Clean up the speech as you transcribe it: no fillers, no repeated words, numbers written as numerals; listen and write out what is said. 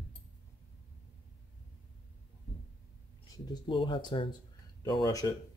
See, just little half turns. Don't rush it.